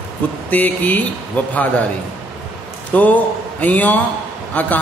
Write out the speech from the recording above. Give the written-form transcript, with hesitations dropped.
કુત્તે કી વફાદારી. તો અહીંયા આ.